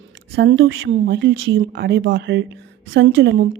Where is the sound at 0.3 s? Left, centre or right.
Right.